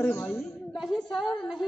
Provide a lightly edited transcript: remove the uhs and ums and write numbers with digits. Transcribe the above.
अरे भाई। नहीं सर, नहीं।